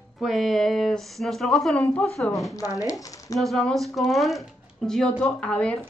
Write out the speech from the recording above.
Pues nuestro gozo en un pozo. Vale. Nos vamos con Giotto a ver.